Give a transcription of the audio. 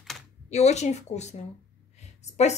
И очень вкусным. Спасибо.